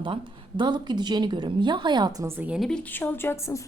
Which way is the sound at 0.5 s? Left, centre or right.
Right.